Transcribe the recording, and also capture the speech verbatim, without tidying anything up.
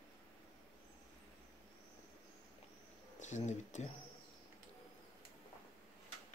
Sizin de bitti.